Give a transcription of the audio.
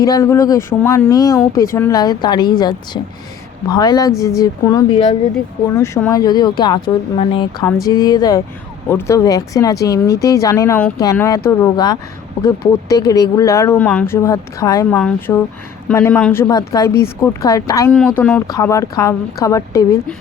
বিড়ালগুলোকে সমান নিয়ে ও পেছনে লাগে তাড়িয়ে যাচ্ছে। ভয় লাগছে যে কোনো বিড়াল যদি কোনো সময় যদি ওকে আঁচড় মানে খামচি দিয়ে দেয়। ওর তো ভ্যাকসিন আছে, এমনিতেই জানি না ও কেন এত রোগা। ওকে প্রত্যেক রেগুলার ও মাংস ভাত খায়, মাংস ভাত খায়, বিস্কুট খায়, টাইম মতন ওর খাবার টেবিল।